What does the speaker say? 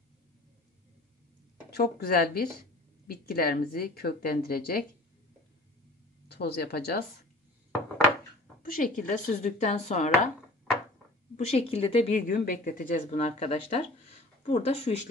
Çok güzel bir bitkilerimizi köklendirecek toz yapacağız. Bu şekilde süzdükten sonra bu şekilde de bir gün bekleteceğiz bunu arkadaşlar. Burada şu işlem.